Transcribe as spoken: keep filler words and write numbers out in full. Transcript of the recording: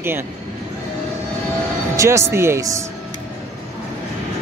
Again. Just the ace.